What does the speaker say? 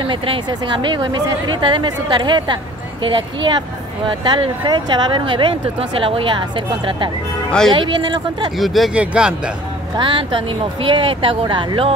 Me traen y se hacen amigos y me dicen, Estrita, deme su tarjeta, que de aquí a tal fecha va a haber un evento, entonces la voy a hacer contratar. Y ahí vienen los contratos. ¿Y usted qué canta? Canto, animo fiesta, hago.